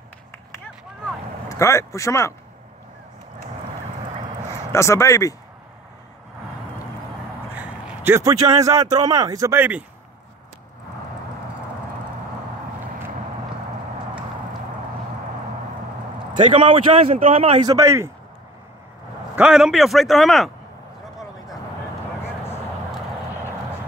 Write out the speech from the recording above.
Yep, one more. Go ahead, push him out. That's a baby. Just put your hands out, throw him out. He's a baby. Take him out with your hands and throw him out. He's a baby. Go ahead, don't be afraid, throw him out.